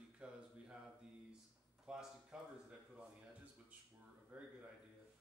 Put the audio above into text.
Because we have these plastic covers that I put on the edges, which were a very good idea.